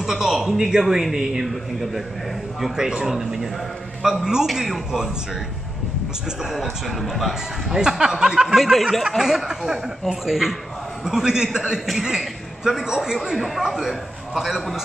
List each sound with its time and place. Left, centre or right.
0.0 s a sound: centre
0.6 s speech: centre
2.7 s speech: centre
3.1 s speech: centre
6.4 s speech: centre
8.0 s speech: centre
8.5 s speech: centre
12.1 s a sound: centre
12.8 s a man's voice: centre